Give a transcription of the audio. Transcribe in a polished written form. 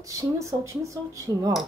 Soltinho, soltinho, soltinho, ó.